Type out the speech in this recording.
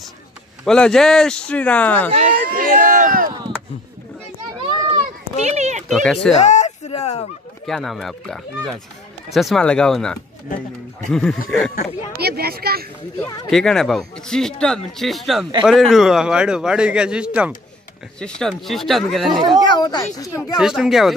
बोलो जय श्री राम। तो कैसे आप? क्या नाम है आपका? चश्मा लगाओ ना। ये भैंस का। क्या कहना है भाऊ? System, system. अरे वाड़ो, वाड़ो क्या system? System, system करने का। क्या होता है? सिस्टम क्या होता है?